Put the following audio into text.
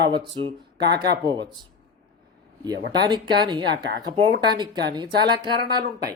కావచ్చు, కాకపోవచ్చు. ఇవ్వటానికి కానీ ఆ కాకపోవటానికి కానీ చాలా కారణాలు ఉంటాయి.